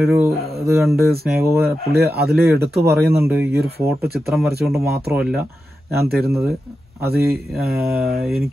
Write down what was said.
ഒരു ഇത് കണ്ട് സ്നേഹ പുള്ളി അതിൽ എടുത്തു പറയുന്നുണ്ട്, ഈ ഒരു ഫോട്ടോ ചിത്രം വരച്ചുകൊണ്ട് മാത്രമല്ല ഞാൻ തരുന്നത്, അത് എനിക്ക്.